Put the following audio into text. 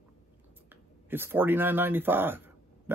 It's $49.95.